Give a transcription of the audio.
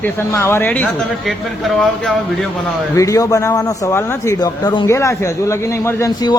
સ્ટેશનમાં આવા રેડી છું. તમે ટ્રીટમેન્ટ કરવા આવો કે આવા વિડીયો બનાવો? વિડીયો બનાવવાનો સવાલ નથી. ડોક્ટર ઊંઘેલા છે, હજુ લગીને ઇમરજન્સી.